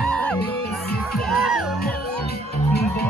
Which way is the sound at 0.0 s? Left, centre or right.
Centre.